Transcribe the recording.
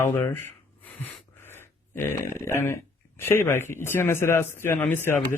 Yani şey belki içine mesela yani Amicia abidir.